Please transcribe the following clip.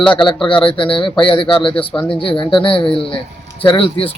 జిల్లా కలెక్టర్ గారు అయితేనేమి పై అధికారులు అయితే స్పందించి వెంటనే వీళ్ళని చర్యలు తీసుకు.